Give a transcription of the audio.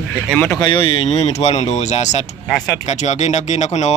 Emmotoka yoyo enywa emitwalo ndowooza 30. 30. Kati agenda kugendako nawo.